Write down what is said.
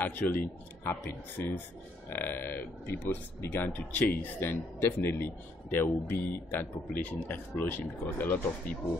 Actually happened since people began to chase, then definitely there will be that population explosion, because a lot of people.